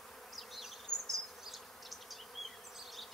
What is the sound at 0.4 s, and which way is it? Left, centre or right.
Bee, centre.